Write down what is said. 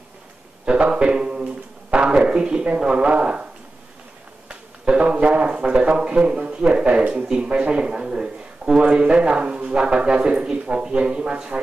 จะต้องเป็น ตามแบบที่คิดแน่นอนว่า จะต้องยากมันจะต้องเคร่งต้องเครียดแต่จริง ๆ ไม่ใช่อย่างนั้นเลยครูวรินทร์ได้นำหลักปรัชญาเศรษฐกิจพอเพียงนี้มาใช้